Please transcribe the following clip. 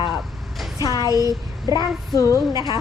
ชายร่างสูงนะคะ